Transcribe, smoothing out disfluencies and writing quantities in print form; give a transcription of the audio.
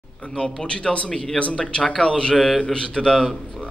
No, počítal som ich, ja som tak čakal, že teda